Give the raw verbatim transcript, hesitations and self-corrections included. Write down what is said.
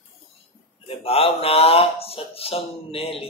અને ભાવના સત્સંગને લીધે.